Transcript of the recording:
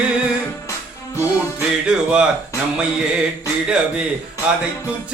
தூற்றிடுவார் நம்மை ஏற்றிடவே அதை.